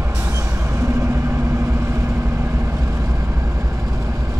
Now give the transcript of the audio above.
(no speech)